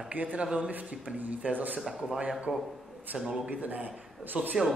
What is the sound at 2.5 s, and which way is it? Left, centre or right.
Speech, right.